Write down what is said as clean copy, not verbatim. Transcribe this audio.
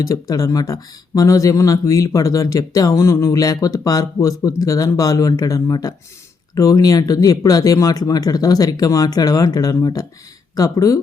చెప్తాడనమాట. మనోజ్ ఏమో నాకు వీలు పడదు అని చెప్తే, అవును నువ్వు లేకపోతే పార్క్ పోసిపోతుంది కదా అని బాలు అంటాడనమాట. రోహిణి అంటుంది, ఎప్పుడు అదే మాటలు మాట్లాడతావా, సరిగ్గా మాట్లాడవా అంటాడనమాట. అప్పుడు.